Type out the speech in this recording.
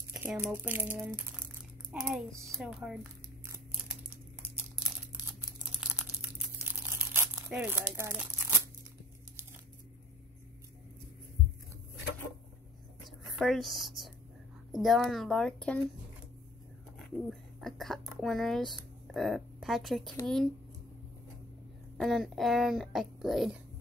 Okay, I'm opening them. That is so hard. There we go, I got it. So first, Dylan Larkin. Ooh, a cup winners, Patrick Kane, and then Aaron Ekblad.